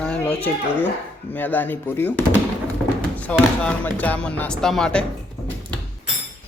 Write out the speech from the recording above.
લો છે પૂરીઓ, મેદાની પૂરીઓ, સવાર સવારમાં ચામાં નાસ્તા માટે.